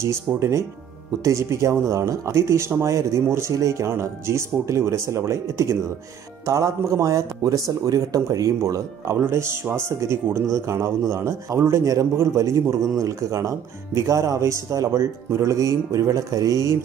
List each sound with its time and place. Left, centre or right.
0.0 s speech: right